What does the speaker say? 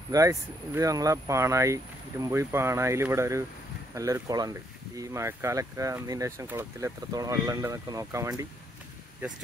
Guys, ഇത് ഞങ്ങളെ പാണായി, ഇരുമ്പുഴി പാണായിൽ ഇവിടെ ഒരു നല്ലൊരു കുളമുണ്ട്. ഈ മഴക്കാലൊക്കെ വന്നതിന് ശേഷം കുളത്തിൽ എത്രത്തോളം വെള്ളം ഉണ്ടെന്നൊക്കെ നോക്കാൻ വേണ്ടി ജസ്റ്റ്.